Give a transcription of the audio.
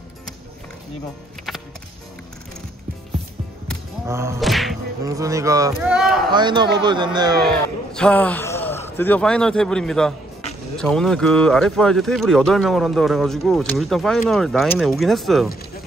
아, 봉순이가 final bubble 됐네요. 자, 드디어 final table입니다. 자, 오늘 그 RFIG 테이블이 8명을 한다 그래가지고 지금 일단 final 9에 오긴 했어요.